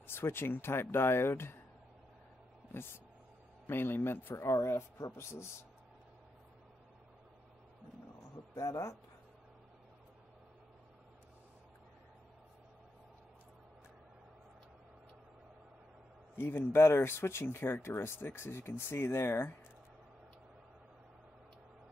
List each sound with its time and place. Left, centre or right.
0.0 s speech: left
2.7 s speech: left
4.6 s speech: left
8.5 s speech: left
16.3 s speech: left